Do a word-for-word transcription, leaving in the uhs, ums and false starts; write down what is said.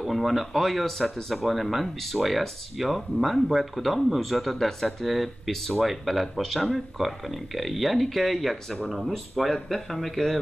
عنوان آیا سطح زبان من B zwei است یا من باید کدام موضوعات را در سطح B zwei بلد باشم کار کنیم، که یعنی که یک زبان آموز باید بفهمه که.